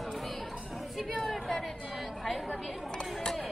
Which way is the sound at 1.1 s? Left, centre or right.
Centre.